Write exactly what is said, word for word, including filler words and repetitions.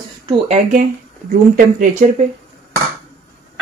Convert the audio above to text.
To egg हैं room temperature पे।